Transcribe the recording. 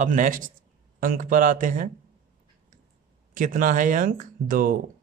अब नेक्स्ट अंक पर आते हैं। कितना है ये अंक? 2।